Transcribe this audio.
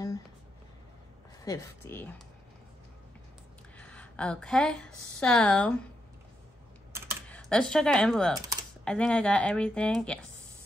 50. Okay, so let's check our envelopes. I think I got everything. Yes.